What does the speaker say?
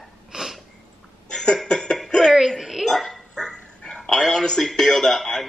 Where is he? I honestly feel that I